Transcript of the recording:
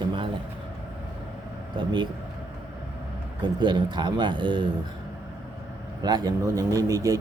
จะมาแล้ว ก็มี เพื่อนๆถามว่า พระอย่างโน้นอย่างนี้มีเยอะ